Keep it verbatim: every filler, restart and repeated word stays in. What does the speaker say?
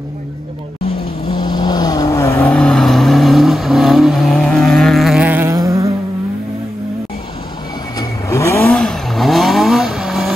(no speech)